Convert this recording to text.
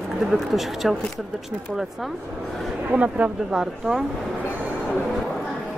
Gdyby ktoś chciał, to serdecznie polecam, bo naprawdę warto.